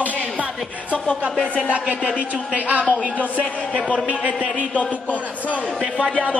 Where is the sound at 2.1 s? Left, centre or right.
Right.